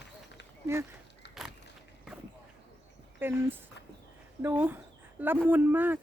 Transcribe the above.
เนี่ย เป็น ดู ละมุนมาก